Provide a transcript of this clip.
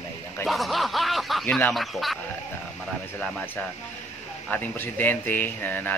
Ang kanyang anak. Yun lamang po. At maraming salamat sa ating presidente na nanalo.